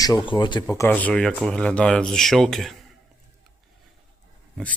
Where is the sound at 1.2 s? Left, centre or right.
Centre.